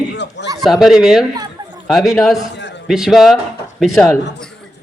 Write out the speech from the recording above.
Sabarivel, Avinash, Vishwa, Vishal.